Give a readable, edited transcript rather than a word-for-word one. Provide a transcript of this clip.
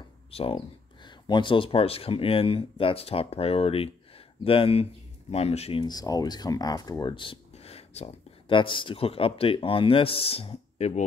So once those parts come in, that's top priority. Then my machines always come afterwards. So that's the quick update on this. It will